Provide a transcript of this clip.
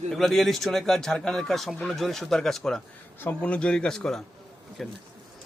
এগুলো রিয়েল স্টোনের কাজ, ঝাড়খানের কাজ, সম্পূর্ণ জরি সুতার কাজ করা, সম্পূর্ণ জরি কাজ করা।